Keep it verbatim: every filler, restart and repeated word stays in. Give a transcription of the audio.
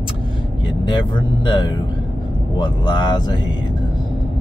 You never know what lies ahead.